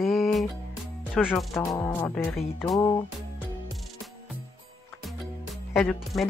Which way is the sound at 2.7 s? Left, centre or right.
Centre.